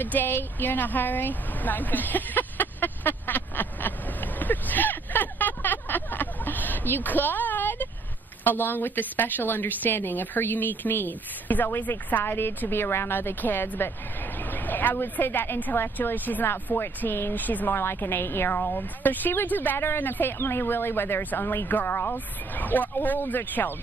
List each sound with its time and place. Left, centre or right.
0.0 s a sound: left
8.5 s a woman's voice: left
16.7 s a woman's voice: left
17.7 s speech: left
18.6 s a woman's voice: left
20.3 s a woman's voice: left